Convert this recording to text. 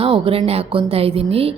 ಒಗ್ಗರಣೆ ಹಾಕ್ಕೊತಾ ಇದ್ದೀನಿ.